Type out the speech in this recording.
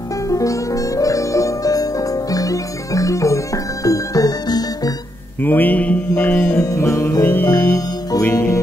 ငွေနဲ့မုံဝေ။